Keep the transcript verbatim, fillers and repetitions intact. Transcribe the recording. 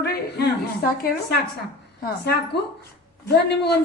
ನೋಡ್ರಿ, ಸಾಕೇನು? ಸಾಕು ಸಾಕು ಸಾಕು. ನಿಮಗೊಂದು.